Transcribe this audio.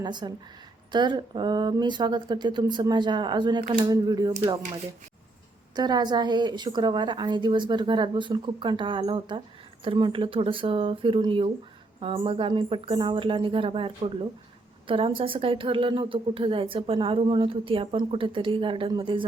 असाल. तर मी स्वागत करते तुमचं माझ्या अजून एका नवीन व्हिडिओ ब्लॉगमध्ये. तर आज आहे शुक्रवार आणि दिवसभर घरात बसून खूप कंटाळा आला होता, तर म्हटलं थोडंसं फिरून येऊ. मग आम्ही पटकन आवरलं आणि घराबाहेर पडलो. तर आमचं असं काही ठरलं नव्हतं कुठं जायचं, पण आरू म्हणत होती आपण कुठेतरी गार्डनमध्ये.